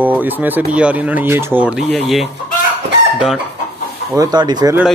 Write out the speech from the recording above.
तो इसमें से भी यार इन्होंने ये छोड़ दी है ये डांट। ओए ताड़ी फिर लड़ाई।